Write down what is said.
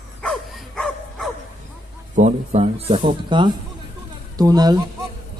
45 seconds. Hopka. Tunel.